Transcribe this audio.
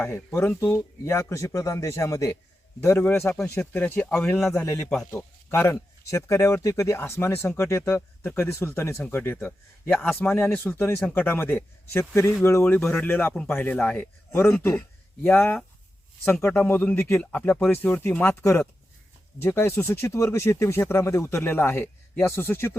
आहे. परंतु या कृषीप्रधान देशामध्ये दरवेळेस आपण शेतकऱ्याची अवहेलना झालेली पाहतो, कारण शेतकऱ्यावरती कधी आसमानी संकट येतं तर कधी सुलतानी संकट येतं. या आसमानी आणि सुलतानी संकटामध्ये शेतकरी वेळोवेळी भरडलेला आपण पाहिलेला आहे. परंतु या संकटामधून देखील आपल्या परिस्थितीवरती मात करत जे काही सुशिक्षित वर्ग शेती क्षेत्रामध्ये उतरलेला आहे, या सुशिक्षित.